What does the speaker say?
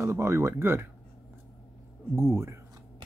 Another Bobby Witt. Good. Good.